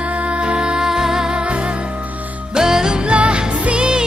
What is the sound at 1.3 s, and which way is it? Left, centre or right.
Music, right.